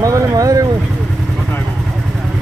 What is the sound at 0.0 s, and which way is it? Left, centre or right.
Vehicle, right.